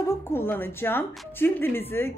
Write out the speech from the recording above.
Sabun kullanacağım. Cildimizi